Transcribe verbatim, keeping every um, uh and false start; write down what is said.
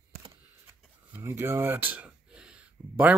We got Byron.